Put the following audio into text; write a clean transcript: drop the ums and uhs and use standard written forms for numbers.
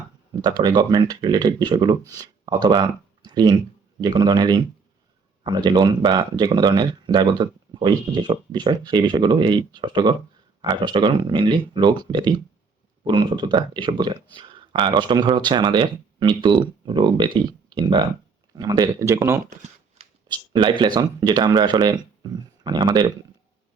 তারপরে government related বিষয়গুলো, অথবা ঋণ, যে কোনো ধরনের ঋণ, আমরা যে লোন বা যে কোনো ধরনের দায়বদ্ধ হই যেসব বিষয়, সেই বিষয়গুলো এই ষষ্ঠ ঘর। আর ষষ্ঠ ঘর মেনলি রোগ ব্যাধি, পুরনো শত্রুতা এসব বোঝায়। আর অষ্টম ঘর হচ্ছে আমাদের মৃত্যু, রোগ ব্যাধি কিংবা আমাদের যে কোনো লাইফ লেসন, যেটা আমরা আসলে মানে আমাদের।